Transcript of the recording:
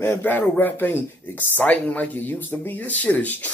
Man, battle rap ain't exciting like it used to be. This shit is